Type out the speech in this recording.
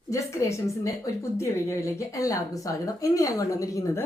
ജസ് ക്രിയേഷൻസിന്റെ ഒരു പുതിയ വീഡിയോയിലേക്ക് എല്ലാവർക്കും സ്വാഗതം. ഇന്ന് ഞാൻ കൊണ്ടുവന്നിരിക്കുന്നത്